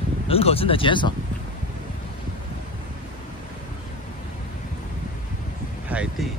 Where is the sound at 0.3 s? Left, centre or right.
Centre.